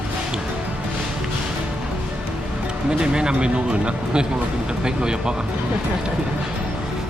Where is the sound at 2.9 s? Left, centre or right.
Right.